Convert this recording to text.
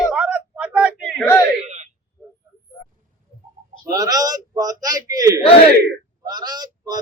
Bharat Mata Ki. Bharat Mata Ki. Bharat.